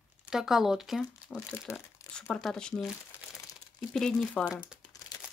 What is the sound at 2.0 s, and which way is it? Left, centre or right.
Crumpling, left.